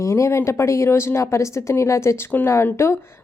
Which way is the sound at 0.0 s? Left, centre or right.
Left.